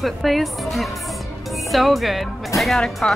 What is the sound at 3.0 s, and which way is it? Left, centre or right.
Speech, centre.